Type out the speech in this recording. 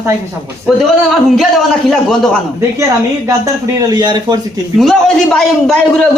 তাই পেশাব করছে। ও দেখো না, আমার হুঙ্গিয়া দেখো না, কিলা গন্ধ কানো। দেখিয়ার আমি গাদ্দার ফুড়িরে লইয়া আরে পড়ছি তিন। মুলা কইছি, ভাই, ভাই, ঘুরে।